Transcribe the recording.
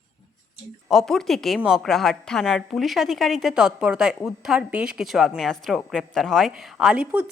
অপরদিকে মগরাহাট থানার পুলিশ আধিকারিকদের তৎপরতায় উদ্ধার বেশ কিছু আগ্নেয়াস্ত্র। গ্রেপ্তার হয় আলিপুর।